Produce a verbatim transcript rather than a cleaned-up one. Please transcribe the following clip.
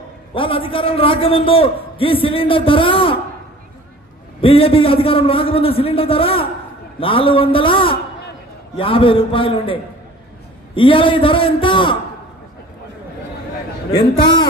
వాళ్ళ అధికారం రాకముందు ఈ సిలిండర్ ధర, బీజేపీ అధికారం రాకముందు సిలిండర్ ధర నాలుగు వందల యాభై రూపాయలు ఉండే. ఇవాళ ఈ ధర ఎంత? ఎంత?